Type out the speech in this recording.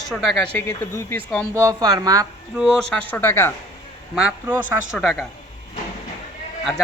700 টাকা। সেক্ষেত্রে দুই piece combo offer মাত্র 700 টাকা, মাত্র 700 টাকা। আর।